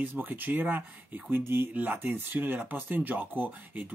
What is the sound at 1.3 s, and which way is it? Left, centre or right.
Speech, right.